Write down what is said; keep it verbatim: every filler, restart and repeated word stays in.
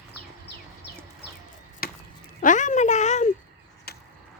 ว้าวมาดาม